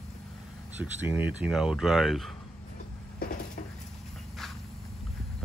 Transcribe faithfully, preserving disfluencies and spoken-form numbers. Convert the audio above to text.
sixteen, eighteen hour drive.